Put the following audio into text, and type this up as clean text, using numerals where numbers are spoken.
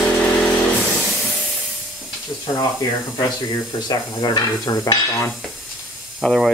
Just turn off the air compressor here for a second. I gotta remember to turn it back on. Otherwise,